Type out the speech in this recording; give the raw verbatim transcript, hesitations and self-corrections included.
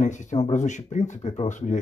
Системообразующие принципы правосудия.